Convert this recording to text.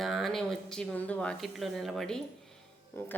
వచ్చి ముందు వాకిట్లో నిలబడి ఇంకా.